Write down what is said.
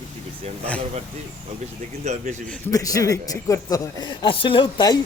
বিক্রি করছি, এখন বাজার বাড়তি, এখন বেশি দিয়ে কিনতে হয়, বেশি বিক্রি বেশি বিক্রি করতে হয়, আসলেও তাই।